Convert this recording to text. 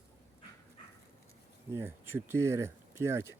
Ні, 4, 5.